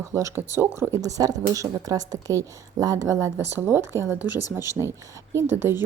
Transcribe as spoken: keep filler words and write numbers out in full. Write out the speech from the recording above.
Ложки цукру, і десерт вийшов якраз такий ледве-ледве солодкий, але дуже смачний. І додаю.